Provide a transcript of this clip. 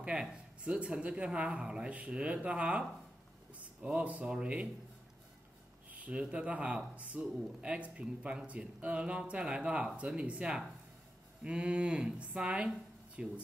OK，10乘这个哈，好，来10多少？哦，sorry，10的多少？15x 平方减2咯，再来多少？整理一下，sin 9。